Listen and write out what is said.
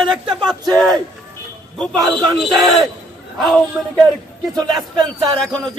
দেখতে পাচ্ছি গোপালগঞ্জে আওয়ামী লীগের কিছু লেসপেন্সার এখনো।